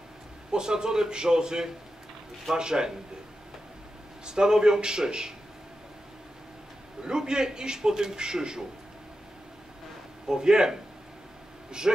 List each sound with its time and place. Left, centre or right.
0.5 s a man's voice: right
4.3 s a man's voice: right
7.1 s a man's voice: right
10.2 s a man's voice: right